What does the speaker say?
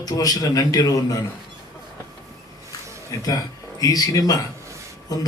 ವರ್ಷದ ನಂಟಿರುವನು ನಾನು, ಆಯಿತಾ? ಈ ಸಿನಿಮಾ ಒಂದು.